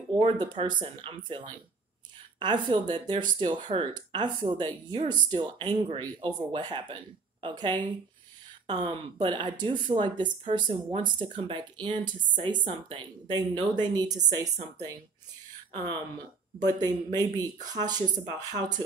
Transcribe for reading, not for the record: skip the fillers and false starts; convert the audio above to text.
Or the person, I'm feeling. I feel that they're still hurt. I feel that you're still angry over what happened, okay? But I do feel like this person wants to come back in to say something. They know they need to say something, but they may be cautious about how to